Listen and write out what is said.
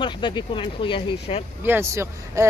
مرحبا بكم عند خويا هشام. Bien sûr.